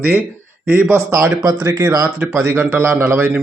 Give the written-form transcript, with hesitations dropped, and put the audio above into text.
ఈ బస్ తాడిపత్రికి రాత్రి 10 గంటల 40.